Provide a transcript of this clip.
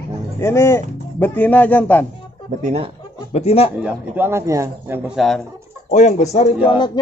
Ini betina jantan? Betina. Betina? Iya, itu anaknya yang besar. Oh, yang besar itu anaknya.